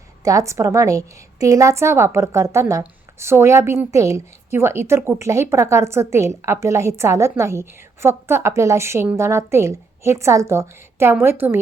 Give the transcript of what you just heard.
त्याचप्रमाणे तेलाचा वापर करताना सोयाबीन तेल किंवा इतर कुठल्याही प्रकारचं तेल आपल्याला हे चालत नाही, फक्त आपल्याला शेंगदाणा तेल हे चालतं. त्यामुळे तुम्ही.